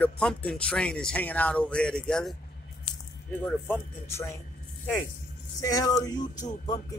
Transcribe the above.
The pumpkin train is hanging out over here together. Here go the pumpkin train. Hey, say hello to YouTube, pumpkin.